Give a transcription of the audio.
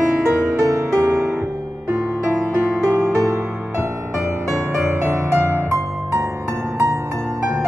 (no speech)